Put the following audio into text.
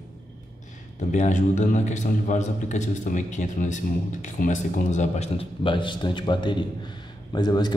Também ajuda na questão de vários aplicativos também que entram nesse modo, que começam a economizar bastante, bastante bateria. Mas é basicamente.